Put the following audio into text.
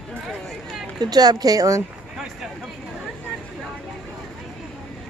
Good job, Caitlin.